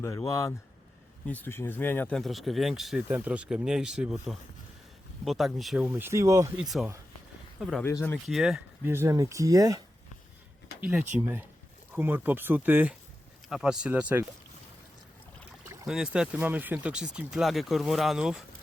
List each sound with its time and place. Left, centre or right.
0.0 s speech: centre
6.6 s speech: centre
15.9 s speech: centre